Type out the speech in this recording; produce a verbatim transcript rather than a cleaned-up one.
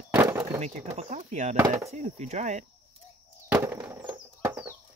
You could make your cup of coffee out of that too if you dry it.